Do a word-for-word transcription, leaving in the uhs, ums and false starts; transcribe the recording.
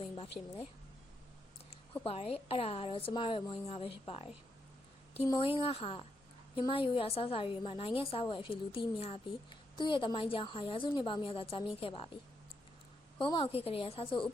ရင်ဘာဖြစ်မလဲ။ဟုတ်ပါတယ်အဲ့ဒါကတော့ကျမတို့ရဲ့မုန့်ဟင်းခါးပဲဖြစ်ပါတယ်ဒီမုန့်ဟင်းခါးဟာမြန်မာရိုးရာအစားအစာတွေမှာနိုင်ငံစားဖွယ်အဖြစ်လူသိများပြီးသူ့ရဲ့သမိုင်းကြောင်းဟာရာစုနှစ်ပေါင်းများစွာကြာမြင့်ခဲ့ပါပြီ။ကုန်းဘောင်ခေတ်ကတည်းကစာဆို။